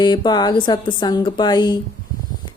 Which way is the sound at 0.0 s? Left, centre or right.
Centre.